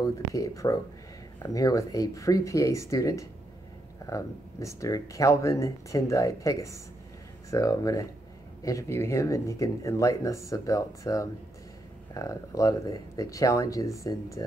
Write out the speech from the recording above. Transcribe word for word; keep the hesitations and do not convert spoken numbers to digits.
The P A Pro. I'm here with a pre-P A student, um, Mister Calvin Tendai Pegues. So I'm gonna interview him, and he can enlighten us about um, uh, a lot of the, the challenges and uh,